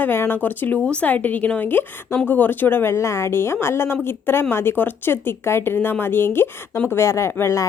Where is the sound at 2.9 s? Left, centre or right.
Left.